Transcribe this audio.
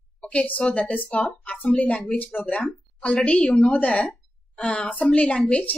Okay, so that is called assembly language program. Already you know the assembly language.